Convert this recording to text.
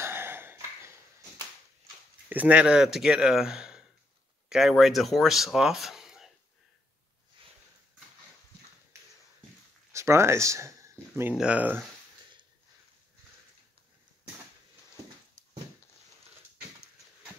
Isn't that to get a guy rides a horse off? Surprised. I mean,